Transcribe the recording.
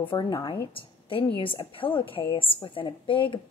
Overnight, then use a pillowcase within a big